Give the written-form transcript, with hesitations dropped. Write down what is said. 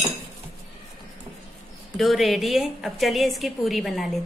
Dough ready है। अब चलिए इसकी पूरी बना लेते।